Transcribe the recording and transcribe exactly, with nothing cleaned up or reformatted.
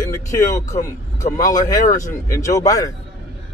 To kill Kamala Harris and, and Joe Biden.